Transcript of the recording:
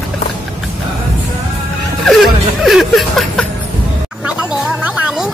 May kaldero, may kanin.